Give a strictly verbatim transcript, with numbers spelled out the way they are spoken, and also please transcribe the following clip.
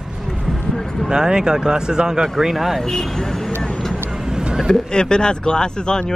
No, I ain't got glasses on, got green eyes. If it, if it has glasses on, you